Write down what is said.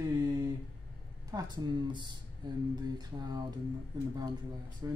See patterns in the cloud in the boundary layer. So.